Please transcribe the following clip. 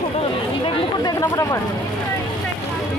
देख मुकुट देखना फटाफट।